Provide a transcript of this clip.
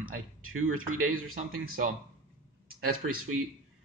like 2 or 3 days or something. So that's pretty sweet.